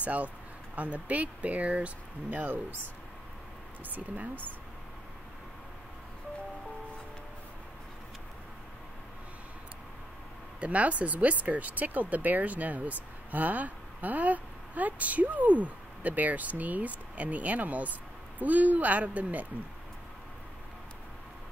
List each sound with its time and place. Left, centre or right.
0.0 s speech: right
3.9 s speech: right
10.6 s speech: right